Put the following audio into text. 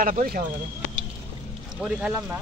একটা বড়ি খাওয়া গেল। বড়ি খাইলাম না।